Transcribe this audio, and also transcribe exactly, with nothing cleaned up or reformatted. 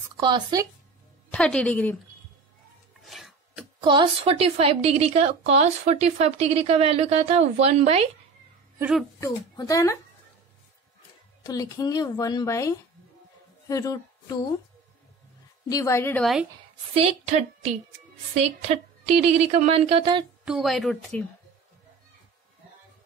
Cosec thirty degree. Cos forty five degree का cos forty five degree का value क्या था? One by root two होता है ना, तो लिखेंगे one by root two divided by sec thirty. Sec thirty degree का मान क्या होता है? Two by root three.